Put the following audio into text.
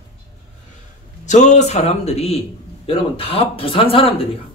저 사람들이 여러분 다 부산 사람들이야.